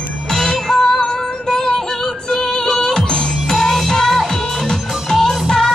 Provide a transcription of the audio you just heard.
日本で一世界。